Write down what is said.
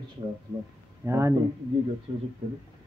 Çıkarttılar. Yani. Baktım diye götürecek dedim.